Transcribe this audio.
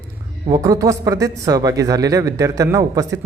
वक्तृत्व स्पर्धेत सहभागी झालेल्या विद्यार्थ्यांना उपस्थित.